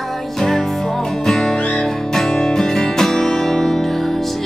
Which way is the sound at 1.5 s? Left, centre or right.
Left.